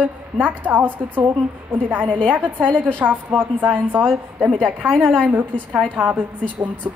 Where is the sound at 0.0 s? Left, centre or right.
Right.